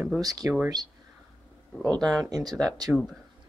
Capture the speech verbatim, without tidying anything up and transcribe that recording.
Bamboo skewers roll down into that tube.